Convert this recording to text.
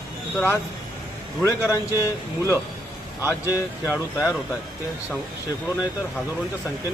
तर आज धुळेकरांचे मुलं आज जे खेळाडू तयार होत आहेत ते शेकडो नाही तर हजारोंच्या संख्येने.